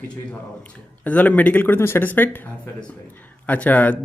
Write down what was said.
কিছুই ধরা হচ্ছে। আচ্ছা, তাহলে মেডিকেল করে তুমি স্যাটিসফাইড? হ্যাঁ, স্যাটিসফাইড। আচ্ছা।